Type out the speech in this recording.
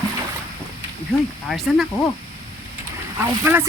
Uy, Tarzan ako. Ako pala si